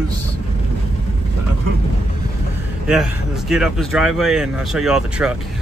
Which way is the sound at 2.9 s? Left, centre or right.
Centre.